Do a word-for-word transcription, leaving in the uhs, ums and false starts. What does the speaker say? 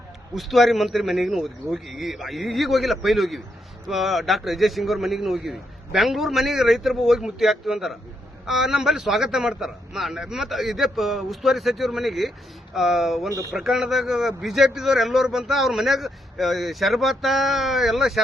ಉಸ್ತುವಾರಿ ಮಂತ್ರಿ ಮನೆಗೂ ಹೋಗಿ ಹೋಗಿ ಈ- ಈಗ ಹೋಗಿಲ್ಲ, ಪೈಲ್ ಹೋಗಿವಿ. ಡಾಕ್ಟರ್ ಅಜಯ್ ಸಿಂಗ್ ಅವ್ರ ಮನೆಗೂ ಹೋಗಿವಿ. ಬೆಂಗಳೂರು ಮನೆಗೆ ರೈತರು ಹೋಗಿ ಮುತ್ತಿ ಹಾಕ್ತೀವಿ ಅಂತಾರ. ಆ, ನಮ್ಮಲ್ಲಿ ಸ್ವಾಗತ ಮಾಡ್ತಾರ. ಮತ್ತು ಇದೇ ಪ- ಉಸ್ತುವಾರಿ ಸಚಿವರ ಮನೆಗೆ ಆ, ಒಂದು ಪ್ರಕರಣದಾಗ ಬಿಜೆಪಿದವ್ರು ಎಲ್ಲರೂ ಬಂತ ಅವ್ರ ಮನ್ಯಾಗ ಆ, ಶರ್ಬತ್ತ ಎಲ್ಲ.